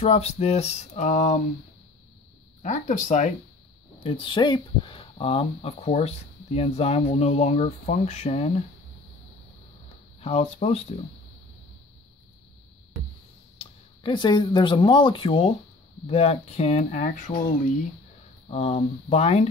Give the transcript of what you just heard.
Disrupts this active site, its shape, of course, the enzyme will no longer function how it's supposed to. Okay, say there's a molecule that can actually bind.